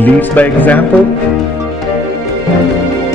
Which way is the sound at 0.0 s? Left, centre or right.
Left.